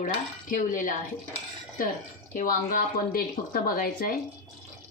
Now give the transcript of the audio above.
एवढा ठेवलेला आहे. तर हे वांगं आपण देठ फक्त बघायचं आहे.